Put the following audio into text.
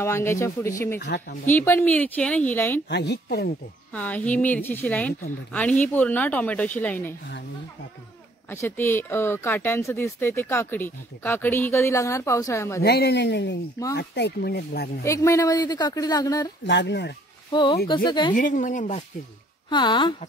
वांग्याच्या पुढची मिरची. हा, तांबा. ही पण मिरची आहे ना ही लाईन? हा, इथपर्यंत. हा, ही मिरचीची लाईन आणि ही पूर्ण टोमॅटोची लाईन आहे. हा, आणि ही काकडी. अच्छा, ते काट्यांचं दिसतंय ते काकडी. काकडी ही कधी लागणार? पावसाळ्यामध्ये? नाही नाही नाही नाही नाही. मग? आता एक महिन्यात लागणार. एक महिन्यामध्ये इथे काकडी लागणार? लागणार. हो, कसं काय? 1.5 महिन्यात बाजते ती. हा.